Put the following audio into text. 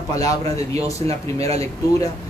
Palabra de Dios en la primera lectura.